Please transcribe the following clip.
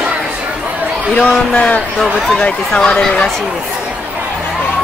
いろんな動物がいて触れるらしいです。